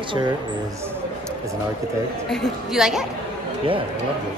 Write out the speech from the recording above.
Is an architect. Do you like it? Yeah, I love it.